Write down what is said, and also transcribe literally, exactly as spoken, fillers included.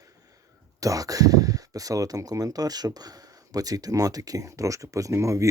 Так, писали там коментар, щоб по цій тематиці трошки познімав.